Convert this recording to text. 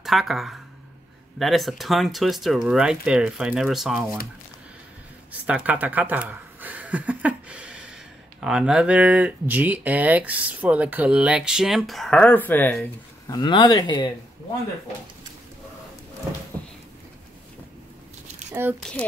Taka. That is a tongue twister right there if I never saw one. Stakataka. Another GX for the collection. Perfect. Another hit. Wonderful. Okay.